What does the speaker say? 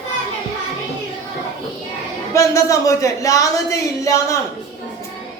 ഇപ്പൊ എന്താ സംഭവിച്ചത്? ലാന്ന് വെച്ചാ ഇല്ലാന്നാണ്.